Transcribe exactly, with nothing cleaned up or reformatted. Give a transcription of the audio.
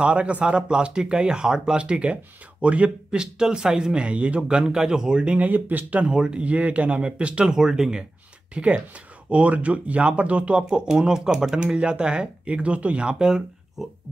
सारा का सारा प्लास्टिक का, ये हार्ड प्लास्टिक है और ये पिस्टल साइज में है। ये जो गन का जो होल्डिंग है ये पिस्टन होल्ड, ये क्या नाम है, पिस्टल होल्डिंग है, ठीक है। और जो यहाँ पर दोस्तों आपको ऑन ऑफ का बटन मिल जाता है। एक दोस्तों यहाँ पर।